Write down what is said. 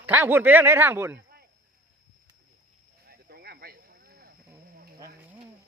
ทางพุ่นไปยังไหนทางพุ่น